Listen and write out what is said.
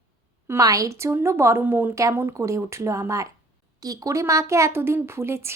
মায়ের জন্য বড় মন কেমন করে উঠল আমার। কি করে মাকে এতদিন ভুলেছি।